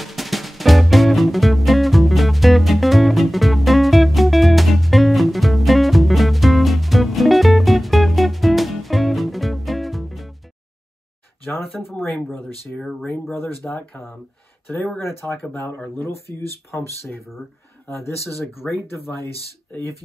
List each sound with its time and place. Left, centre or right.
0.0 s music: centre
12.0 s speech: centre
13.0 s speech: left
18.6 s speech: centre
19.0 s speech: left